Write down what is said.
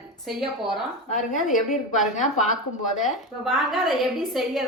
செய்ய போகிறோம். பாருங்க, அது எப்படி இருக்கு பாருங்க பார்க்கும் போதே. இப்போ வாங்க, அதை எப்படி செய்ய.